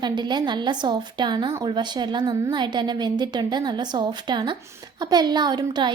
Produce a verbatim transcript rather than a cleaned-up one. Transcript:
കണ്ടില്ലേ, നല്ല സോഫ്റ്റാണ്. ഉൾവശമെല്ലാം നന്നായിട്ട് തന്നെ വെന്തിട്ടുണ്ട്, നല്ല സോഫ്റ്റാണ്. അപ്പോൾ എല്ലാവരും ട്രൈ.